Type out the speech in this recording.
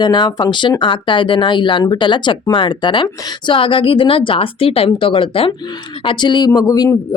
Function ಆಗ್ತಾ ಇದೆನಾ ಇಲ್ಲ ಅಂದ್ಬಿಟ್ಟೆಲ್ಲ ಚೆಕ್ ಮಾಡ್ತಾರೆ. ಸೊ ಹಾಗಾಗಿ ಇದನ್ನು ಜಾಸ್ತಿ ಟೈಮ್ ತೊಗೊಳುತ್ತೆ. ಆ್ಯಕ್ಚುಲಿ ಮಗುವಿನ.